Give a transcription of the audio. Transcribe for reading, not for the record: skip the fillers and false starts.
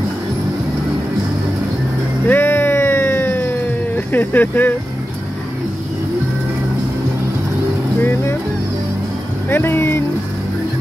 Yeay. Ending.